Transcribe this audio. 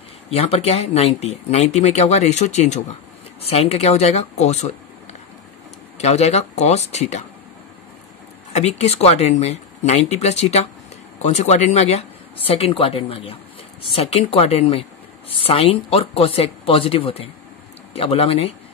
यहाँ पर क्या है? 90 है। 90 में क्या होगा? रेशियो चेंज होगा। साइन का क्या हो जाएगा? कॉस हो, क्या हो जाएगा? Cos theta. अब ये किस क्वाड्रेंट में? 90 प्लस थीटा कौन से क्वाड्रेंट में आ गया? सेकंड क्वाड्रेंट में आ गया। सेकंड क्वाड्रेंट में साइन और कोसेक पॉजिटिव होते हैं। क्या बोला मैंने?